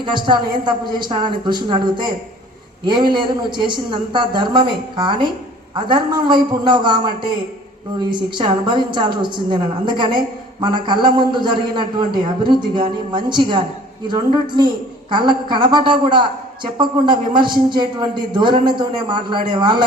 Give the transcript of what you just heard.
కష్టాలు ఏం తప్పు చేసినానని కృష్ణుని అడిగితే, ఏమీ లేదు, నువ్వు చేసిందంతా ధర్మమే, కానీ అధర్మం వైపు ఉన్నావు కాబట్టి నువ్వు ఈ శిక్ష అనుభవించాల్సి వచ్చింది అని. అందుకనే మన కళ్ళ ముందు జరిగినటువంటి అభివృద్ధి కానీ మంచి కానీ ఈ రెండింటిని కళ్ళకు కనపడ్డా కూడా చెప్పకుండా విమర్శించేటువంటి ధోరణితోనే మాట్లాడే వాళ్ళ.